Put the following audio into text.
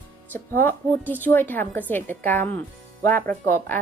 เฉพาะผู้ที่ช่วยทำเกษตรกรรมว่าประกอบอา